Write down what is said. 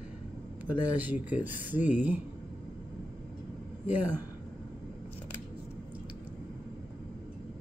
But as you could see, yeah.